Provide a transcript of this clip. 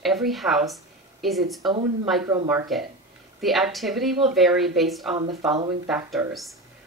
Every house is its own micromarket. The activity will vary based on the following factors.